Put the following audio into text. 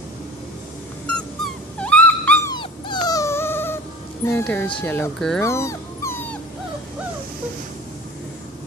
There's Yellow Girl.